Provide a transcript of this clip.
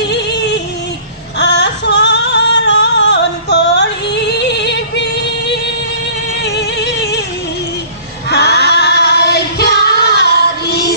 আচৰণ কৰিবি। সাক্ষাৎ।